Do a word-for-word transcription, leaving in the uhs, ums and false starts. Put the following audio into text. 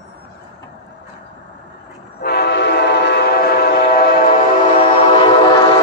(no speech)